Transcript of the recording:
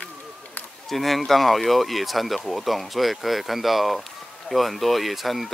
今天刚好有野餐的活动，所以可以看到有很多野餐的。